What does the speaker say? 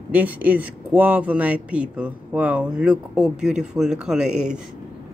This is guava, my people. Wow, look how beautiful the color is.